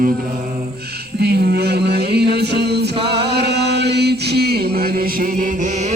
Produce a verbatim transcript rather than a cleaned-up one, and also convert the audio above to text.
దివ్యమైన సంస్కారాలిచ్చి మనిషిని.